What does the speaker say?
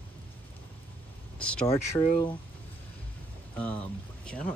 Startrue. I don't.